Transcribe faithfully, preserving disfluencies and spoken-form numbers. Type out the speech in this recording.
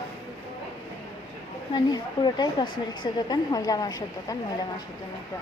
মানে পুরোটাই কসমেটিক্সের দোকান, মহিলা মানুষের দোকান, মহিলা মানুষের জন্য।